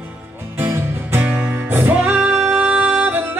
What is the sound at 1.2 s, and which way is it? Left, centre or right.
Music, centre.